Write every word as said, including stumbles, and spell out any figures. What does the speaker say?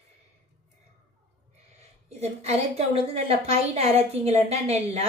இது அரைச்ச உளுந்து நல்லா பையனை அரைச்சிங்களன்னா நல்லா.